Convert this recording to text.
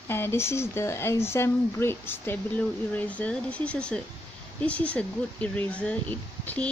And this is the exam grade Stabilo eraser. This is a good eraser. It